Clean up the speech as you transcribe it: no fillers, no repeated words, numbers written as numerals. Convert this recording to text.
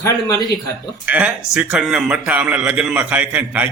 ખાંડમાં નથી ખાતો. હે, શ્રીખંડ ને મઠ્ઠા હમણાં લગ્નમાં ખાઈ ખાઈને થાકી.